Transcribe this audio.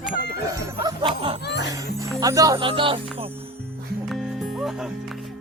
안 나왔어, 안 나왔어.